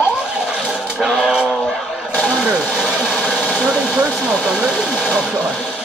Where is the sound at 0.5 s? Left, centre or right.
Centre.